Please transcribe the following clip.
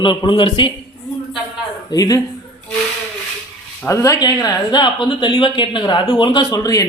இன்னொரு புழுங்கரிசி 3 டம்ளர். இது அதுதான் கேட்குறேன். அதுதான் அப்போ வந்து தெளிவாக கேட்டுனுக்குறேன். அது ஒழுங்காக சொல்றியே.